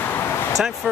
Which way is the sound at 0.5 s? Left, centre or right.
Centre.